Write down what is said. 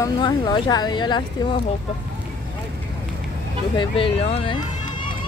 Vamos numa loja ali, olha, tem uma roupa do Réveillon, né?